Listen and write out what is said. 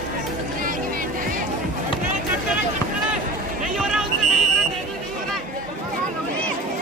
नहीं हो रहा उनसे, नहीं हो रहा, नहीं हो रहा।